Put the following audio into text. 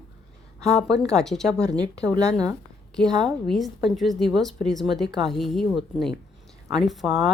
हा आपण काचेच्या भरणीत ठेवला ना की हा 20-25 दिवस फ्रीजमध्ये काहीही होत नाही आणि फार.